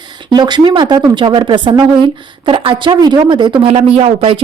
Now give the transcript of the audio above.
लक्ष्मी माता तुमच्यावर प्रसन्न होईल. तर आजच्या व्हिडिओमध्ये तुम्हाला मी या उपायाची